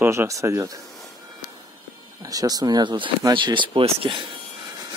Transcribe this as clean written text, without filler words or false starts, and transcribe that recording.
Тоже сойдет. А сейчас у меня тут начались поиски.